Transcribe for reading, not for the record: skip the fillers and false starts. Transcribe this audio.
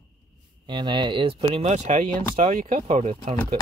And that is pretty much how you install your cup holder, Tonyquip